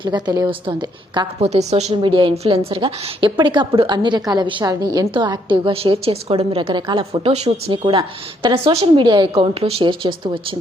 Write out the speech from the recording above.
తెలియవస్తోంది. కాకపోతే social media ఇన్ఫ్లుయెన్సర్గా ఎప్పటికప్పుడు అన్ని రకాల విషయాలని ఎంతో యాక్టివ్గా షేర్ చేసుకోవడం, రకరకాల ఫోటోషూట్స్ని కూడా తన సోషల్ మీడియా అకౌంట్లో షేర్ చేస్తూ వచ్చింది.